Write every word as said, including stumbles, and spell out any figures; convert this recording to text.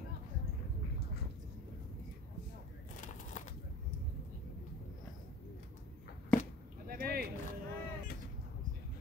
Baby.